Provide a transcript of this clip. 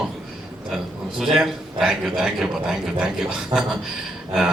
Sujan, thank you, thank you, thank you, thank you.